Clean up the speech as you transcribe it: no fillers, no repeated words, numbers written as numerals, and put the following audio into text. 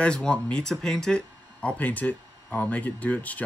Guys want me to paint it? I'll paint it. I'll make it do its job.